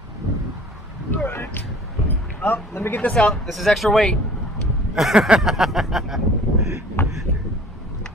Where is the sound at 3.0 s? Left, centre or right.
Centre.